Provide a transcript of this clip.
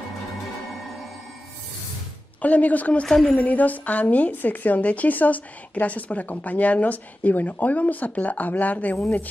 Hola amigos, ¿cómo están? Bienvenidos a mi sección de hechizos. Gracias por acompañarnos. Y bueno, hoy vamos a hablar de un hechizo.